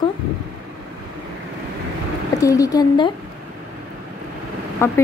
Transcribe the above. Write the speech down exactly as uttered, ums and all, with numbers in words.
पतीली के अंदर और फिर।